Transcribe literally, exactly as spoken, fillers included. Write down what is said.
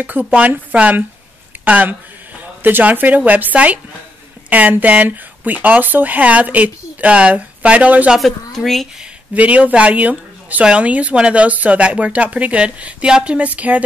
Coupon from um, the John Frieda website. And then we also have a uh, five dollars off of three video value. So I only used one of those, so that worked out pretty good. The Optimist Care.